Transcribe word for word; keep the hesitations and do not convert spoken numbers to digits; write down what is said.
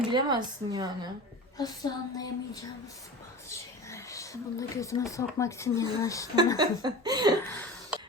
Bilemezsin yani. Asla anlayamayacağımız bazı şeyler. Bunu da gözüme sokmak için yanaştım.